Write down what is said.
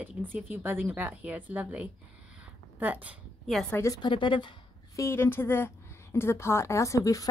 You can see a few buzzing about here. It's lovely. But yeah, so I just put a bit of feed into the pot. I also